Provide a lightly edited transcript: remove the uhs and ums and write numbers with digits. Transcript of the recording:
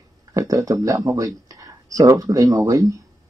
ហើយទៅទម្លាក់មកវិញ។ សរុបសេចក្តីមកវិញ។